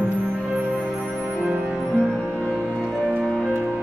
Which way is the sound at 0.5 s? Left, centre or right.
Right.